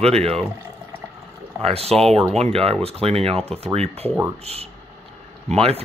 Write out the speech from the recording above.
Video, I saw where one guy was cleaning out the three ports. My